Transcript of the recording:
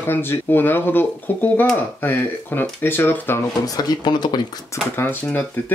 感じ。おー、なるほど。ここが、この AC アダプターのこの先っぽのとこにくっつく端子になってて、